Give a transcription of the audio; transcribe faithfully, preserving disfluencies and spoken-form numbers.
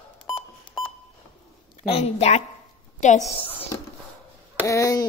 And that just and.